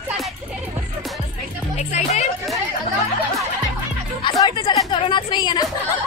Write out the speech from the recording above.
Excited? असं वाटतं जगात कोरोनाच नाही आहे ना.